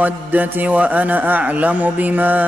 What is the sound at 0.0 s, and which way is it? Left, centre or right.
A man's voice, right.